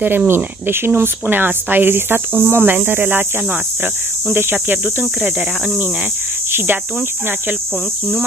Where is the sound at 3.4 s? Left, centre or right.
Right.